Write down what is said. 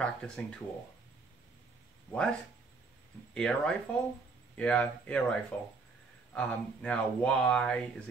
Practicing tool. What? An air rifle? Yeah, air rifle. Now, why is